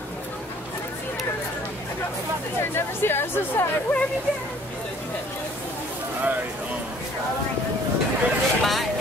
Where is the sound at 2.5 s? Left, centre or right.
Left.